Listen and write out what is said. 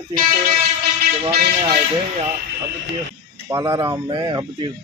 तीर्थ के बारे में आए थे। यहाँ हब तीर्थ पालाराम में हब तीर्थ।